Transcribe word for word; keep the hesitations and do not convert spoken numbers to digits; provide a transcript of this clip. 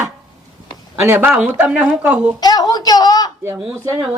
અને બા, હું તમને શું કહું? એ હું કયો હો? એ હું છે ને.